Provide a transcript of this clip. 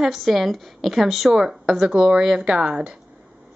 Have sinned and come short of the glory of God.